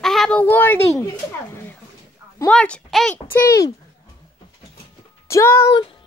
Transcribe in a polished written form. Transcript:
I have a warning. March 18th. Joan.